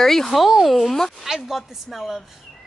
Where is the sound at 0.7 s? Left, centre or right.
Centre.